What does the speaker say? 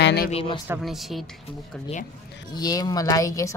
मैंने भी मस्त अपनी सीट बुक कर लिया। ये मलाई के साथ।